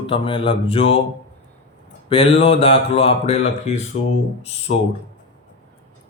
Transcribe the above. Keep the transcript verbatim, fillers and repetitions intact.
તમે લખજો. પહેલો દાખલો આપણે લખીશું સોળ.